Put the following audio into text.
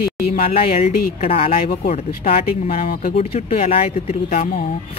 మళ్ళీ ఎల్డి ఇక్కడ అలా ఇవ్వకూడదు. స్టార్టింగ్ మనం ఒక గుడి చుట్టూ ఎలా అయితే తిరుగుతామో.